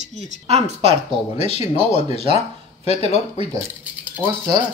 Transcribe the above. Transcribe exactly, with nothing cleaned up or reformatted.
Am spart ouăle și nouă deja, fetelor, uite, o să